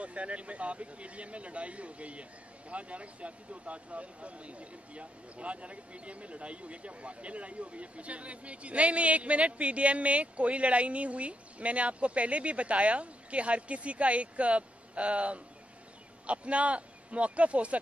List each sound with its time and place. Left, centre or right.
0.0 s speech: right